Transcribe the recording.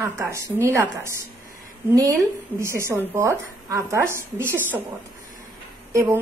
আকাশ, নীল আকাশ। নীল বিশেষণ পদ, আকাশ বিশেষ্য পদ। এবং